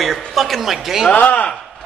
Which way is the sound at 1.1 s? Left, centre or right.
Left.